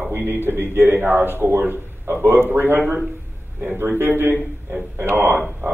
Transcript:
We need to be getting our scores above 300 and 350 and on.